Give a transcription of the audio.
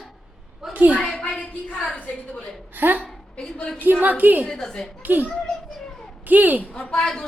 কি? হ্যাঁ, কি মা, কি কি কি?